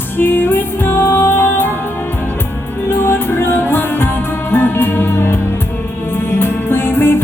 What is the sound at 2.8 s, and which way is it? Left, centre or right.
Music, left.